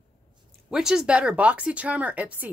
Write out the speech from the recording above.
Which is better, BoxyCharm or Ipsy?